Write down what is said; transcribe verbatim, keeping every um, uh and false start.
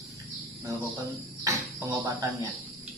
Melakukan pengobatannya.